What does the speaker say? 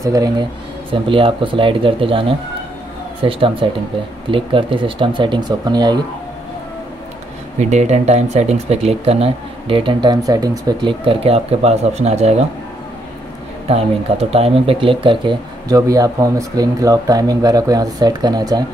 करेंगे? सिंपली आपको स्लाइड करते जाना है, सिस्टम सेटिंग पे क्लिक करते system settings open हो जाएगी। फिर date and time settings पे क्लिक करना है। Date and time settings पे क्लिक करके आपके पास ऑप्शन आ जाएगा टाइमिंग का। तो टाइमिंग पे क्लिक करके जो भी आप home screen clock timing वगैरह को यहाँ से सेट करना चाहें।